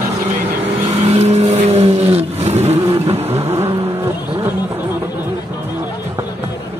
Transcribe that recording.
Tässä.